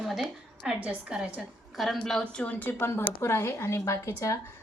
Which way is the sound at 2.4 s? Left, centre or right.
Left.